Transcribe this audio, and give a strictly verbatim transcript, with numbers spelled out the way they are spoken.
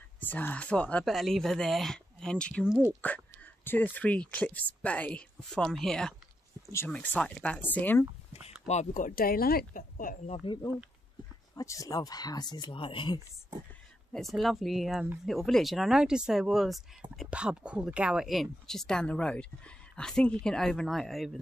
So I thought I'd better leave her there, and you can walk to the Three Cliffs Bay from here, which I'm excited about seeing while we've got daylight. But what a lovely little, I just love houses like this. It's a lovely um, little village, and I noticed there was a pub called the Gower Inn just down the road. I think you can overnight over